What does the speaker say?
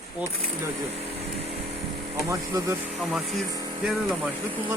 Ot ilacı amaçlıdır ama siz genel amaçlı kullanabilirsiniz.